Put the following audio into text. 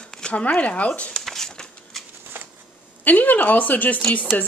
Come right out. And you can also just use scissors.